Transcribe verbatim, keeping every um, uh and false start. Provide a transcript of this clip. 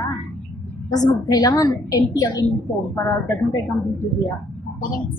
Tapos mag- kailangan empty ang imong phone para daghan kay kang video diya. Kaning.